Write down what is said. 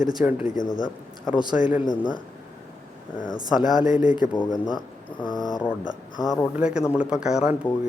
സഞ്ചരിച്ചുകൊണ്ടിരിക്കുന്നത് റുസൈലിൽ നിന്ന് സലാലയിലേക്ക് പോകുന്ന റോഡ്. ആ റോഡിലേക്ക് നമ്മളിപ്പോൾ കയറാൻ പോവുകയാണ്.